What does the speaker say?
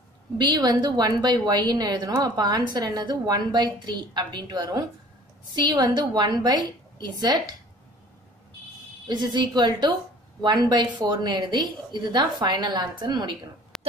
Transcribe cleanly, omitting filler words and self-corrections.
B வந்து 1 by ஒய்ன்னு எழுதணும். அப்போ ஆன்சர் என்னது? 1 பை 3 அப்படின்ட்டு வரும். சி வந்து 1 by z which is equal to 1 by 4னு எழுதி இதுதான் ஃபைனல் ஆன்சர் முடிக்கணும்.